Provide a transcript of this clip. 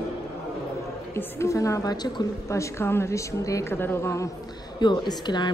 Eski Fenerbahçe kulüp başkanları şimdiye kadar olan, yok eskiler.